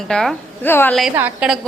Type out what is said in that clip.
So వాళ్ళైతే అక్కడ.